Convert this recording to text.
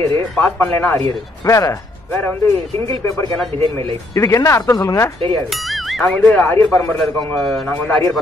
Pass பண்ணலைன்னா arrear. வேற வேற வந்து single paper cannot design my life. இதுக்கு என்ன அர்த்தம் சொல்லுங்க? தெரியாது. நாங்க வந்து அரியர் பரம்பரையில இருக்கவங்க. நாங்க வந்து அரியர்.